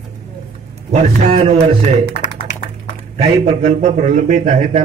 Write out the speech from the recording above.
वर्षानुवर्षे काही प्रकल्प प्रलंबित आहेत. त्या.